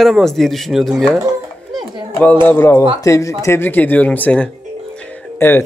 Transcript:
Yaramaz diye düşünüyordum ya. Vallahi bravo. Tebrik ediyorum seni. Evet.